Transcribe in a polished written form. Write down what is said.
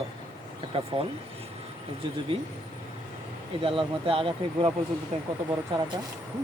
একটা ফল জুজুবি। এই যে আল্লাহর মধ্যে আগা থেকে গোড়া পর্যন্ত কত বড় চারাটা।